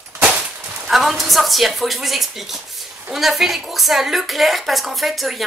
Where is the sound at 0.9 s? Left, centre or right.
Centre.